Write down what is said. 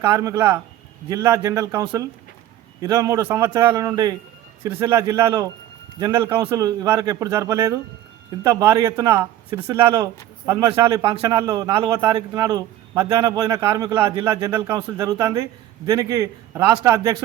కార్మికుల జిల్లా general council 23 సంవత్సరాల నుండి సిరిసిల్ల జిల్లాలో జనరల్ కౌన్సిల్ ఇవరకు ఎప్పుడు జరపలేదు. ఇంత భారీ ఎత్తున సిరిసిల్లాలో పద్మశాలి ఫంక్షన్ హాల్లో 4వ తారీఖు నాడు మధ్యాహ్న భోజన కార్మికుల జిల్లా జనరల్ కౌన్సిల్ జరుగుతుంది. దీనికి రాష్ట్ర అధ్యక్షులు.